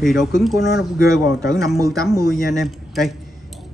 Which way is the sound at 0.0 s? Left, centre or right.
Centre.